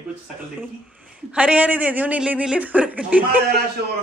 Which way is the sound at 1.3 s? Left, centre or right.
Centre.